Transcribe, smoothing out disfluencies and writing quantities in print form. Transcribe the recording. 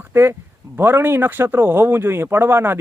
વખતે ભરણી નક્ષત્રો હોવું જોઈએ પડવાના.